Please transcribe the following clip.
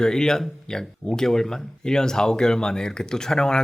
1년? 약 5개월만? 1년 4, 5개월 만에 이렇게 또 촬영을.